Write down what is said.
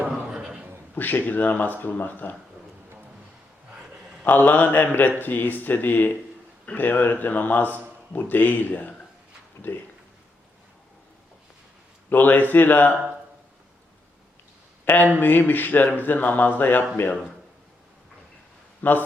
Bu şekilde namaz kılmaktan. Allah'ın emrettiği, istediği, Peygamber öğrettiği namaz bu değil yani. Bu değil. Dolayısıyla en mühim işlerimizi namazda yapmayalım. Nasıl?